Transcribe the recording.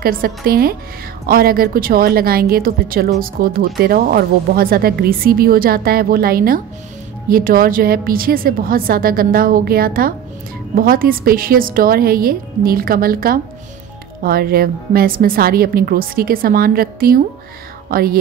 कर सकते हैं। और अगर कुछ और लगाएंगे तो फिर चलो उसको धोते रहो, और वो बहुत ज़्यादा ग्रीसी भी हो जाता है वो लाइनर। ये ड्रॉर जो है पीछे से बहुत ज़्यादा गंदा हो गया था। बहुत ही स्पेशियस ड्रॉर है ये नीलकमल का, और मैं इसमें सारी अपनी ग्रोसरी के सामान रखती हूँ। और ये।